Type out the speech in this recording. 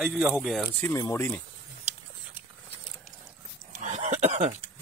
ꯑꯩꯁꯨ ꯌꯥꯎꯍꯧꯒꯦ, ꯁꯤ ꯃꯦꯃꯣꯔꯤꯅꯤ꯫